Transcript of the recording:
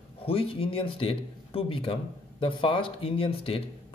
Which Indian state to become the first Indian state